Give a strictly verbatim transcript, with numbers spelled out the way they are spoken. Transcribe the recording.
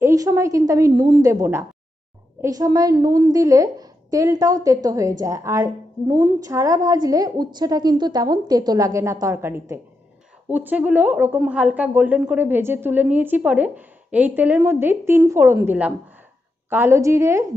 এই সময় কিন্তু আমি নুন দেব না। এই সময় নুন দিলে তেলটাও তেতো হয়ে যায়, আর নুন ছাড়া ভাজলে উচ্ছেটা কিন্তু তেমন তেতো লাগে না তরকারিতে। উচ্ছেগুলো ওরকম হালকা গোল্ডেন করে ভেজে তুলে নিয়েছি। পরে এই তেলের মধ্যেই তিন ফোড়ন দিলাম, কালো জিরে।